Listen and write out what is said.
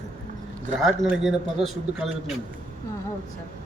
ಗ್ರಾಹಕ ನನಗೇನಪ್ಪ ಅಂದ್ರೆ ಶುದ್ಧ ಕಾಳು ಬೇಕು ನನಗೆ. ಹಾಂ, ಹೌದು ಸರ್.